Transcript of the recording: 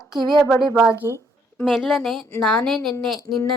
ಕಿವಿಯ ಬಳಿ ಬಾಗಿ ಮೆಲ್ಲನೆ, ನಾನೇ ನಿನ್ನೆ ನಿನ್ನನ್ನು.